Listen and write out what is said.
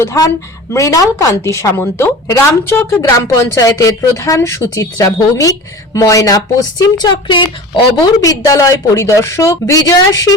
প্রধান মৃণাল কান্তি সামন্ত, রামচক গ্রাম পঞ্চায়েতের প্রধান সুচিত্রা ভৌমিক, ময়না পশ্চিম চক্রের অবর বিদ্যালয় পরিদর্শক বিজয়াশী।